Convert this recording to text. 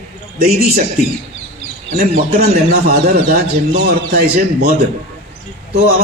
દૈવી શક્તિ, અને મકરંદ એમના ફાધર હતા, જેમનો અર્થ થાય છે મધ. તો આવા.